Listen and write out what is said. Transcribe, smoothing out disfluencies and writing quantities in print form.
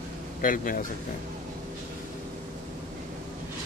Tent में आ सकते हैं।